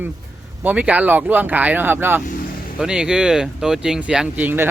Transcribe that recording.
บ่มีการหลอกลวงขายนะครับเนาะ ตัวนี้คือตัวจริงเสียงจริงเลย